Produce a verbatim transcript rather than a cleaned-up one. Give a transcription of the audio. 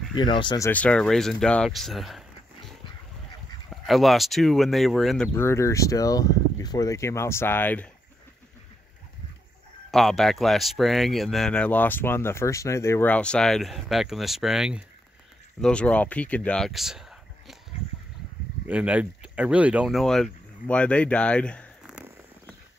You know, since I started raising ducks. Uh, I lost two when they were in the brooder still, before they came outside, uh, back last spring. And then I lost one the first night they were outside back in the spring. Those were all Pekin ducks. And I, I really don't know what, why they died.